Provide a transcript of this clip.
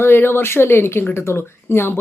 7 വർഷമല്ലേ എനിക്കും കിട്ടത്തുള്ളൂ. ഞാൻ.